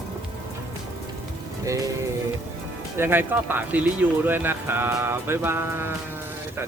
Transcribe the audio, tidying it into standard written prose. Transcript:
เอ่ ยังไงก็ฝากซีรีส์ยูด้วยนะครับบ๊ายบาย